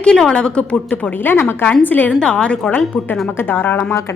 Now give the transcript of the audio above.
Kilo அளவுக்கு புட்டு பொடியில் நமக்கு 5லேருந்து 6 குழல் புட்டு நமக்கு தாராளமாக.